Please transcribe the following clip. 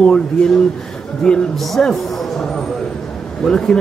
ديال بزاف. ولكن.